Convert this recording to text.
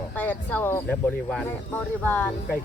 8 ศอก และบริวาร และบริวาร อยู่ใกล้